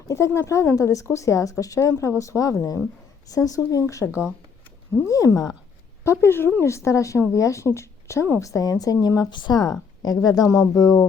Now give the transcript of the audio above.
I tak naprawdę ta dyskusja z Kościołem prawosławnym sensu większego nie ma. Papież również stara się wyjaśnić, czemu w stajence nie ma psa. Jak wiadomo, był